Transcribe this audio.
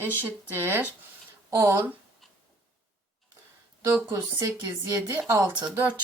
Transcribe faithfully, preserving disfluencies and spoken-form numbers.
Eşittir on, dokuz, sekiz, yedi, altı. dört.